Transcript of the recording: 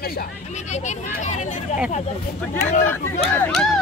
Eso sí.